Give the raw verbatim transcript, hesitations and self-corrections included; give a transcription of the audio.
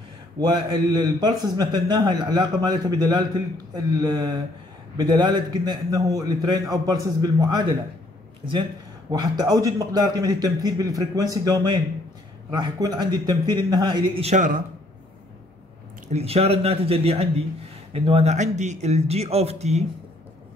وال pulses مثلناها العلاقة مالتها بدلالة ال بدلالة قلنا انه ال train of pulses بالمعادله. زين، وحتى أوجد مقدار قيمة التمثيل بال frequency domain، راح يكون عندي التمثيل النهائي للاشاره، الإشارة الناتجة اللي عندي انه أنا عندي ال g of t.